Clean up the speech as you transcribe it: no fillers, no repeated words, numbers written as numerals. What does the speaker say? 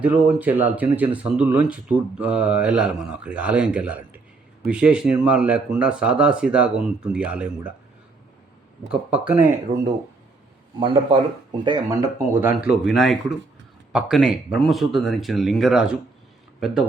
మధ్యలోంచి వెళ్ళాలి, చిన్న చిన్న సందుల్లోంచి వెళ్ళాలి మనం అక్కడికి ఆలయంకి వెళ్ళాలంటే. విశేష నిర్మాణం లేకుండా సాదాసీదాగా ఉంటుంది ఈ ఆలయం కూడా. ఒక పక్కనే రెండు మండపాలు ఉంటాయి. ఆ మండపం ఒక దాంట్లో వినాయకుడు, పక్కనే బ్రహ్మసూత్రం ధరించిన లింగరాజు, పెద్ద.